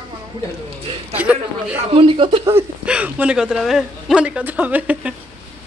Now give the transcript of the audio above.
Mónica otra vez. Mónica otra vez. Mónica otra vez.